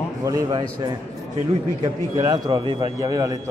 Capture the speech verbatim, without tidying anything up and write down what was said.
Voleva essere, cioè lui qui capì che l'altro aveva, gli aveva letto.